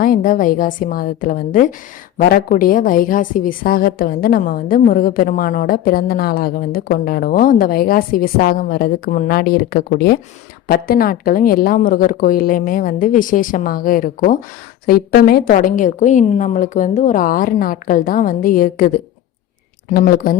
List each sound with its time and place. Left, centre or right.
0.0 s a woman's voice: left